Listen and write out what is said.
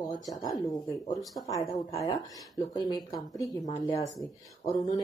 बहुत ज़्यादा लो हो गई और उसका फ़ायदा उठाया local made company Himalayas ने और उन्होंने।